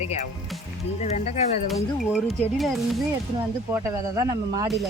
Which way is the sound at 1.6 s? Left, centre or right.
Centre.